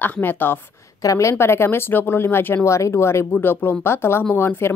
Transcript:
Akhmetov. Kremlin pada Kamis 25 Januari 2024 telah mengonfirmasi